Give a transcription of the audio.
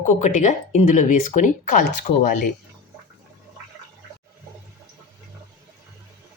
ఒక్కొక్కటిగా ఇందులో వేసుకొని కాల్చుకోవాలి.